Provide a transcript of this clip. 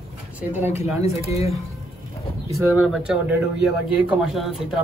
सही तरह खिला नहीं सके, इस वजह से मेरा बच्चा वो डेड हो गया। बाकी एक का माशाअल्लाह सही तरह।